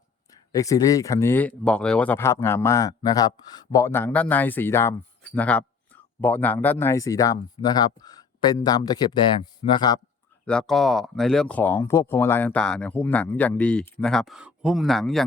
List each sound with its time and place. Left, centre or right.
0.5 s speech: centre
10.4 s speech: centre